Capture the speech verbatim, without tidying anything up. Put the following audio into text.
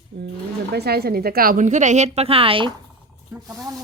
อืมเพิ่นไปใช้สนิทแต่เก่าเพิ่นคือได้เฮ็ดปลาขาย มันก็บ่ทัน.